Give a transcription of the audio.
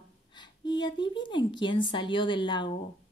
Y adivinen quién salió del lago.